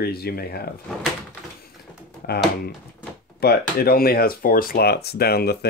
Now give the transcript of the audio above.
You may have. But it only has 4 slots down the thing.